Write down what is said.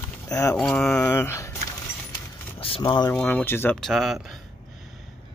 That one, a smaller one, which is up top.